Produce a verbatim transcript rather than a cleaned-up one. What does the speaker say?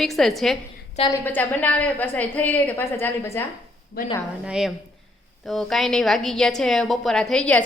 Fix જ છે. ચાલી પચા બનાવે, પાછા થઈ રહે કે પાછા ચાલી પચા બનાવવાના એમ. તો કાંઈ નહીં, વાગી ગયા છે, બપોરા થઈ ગયા.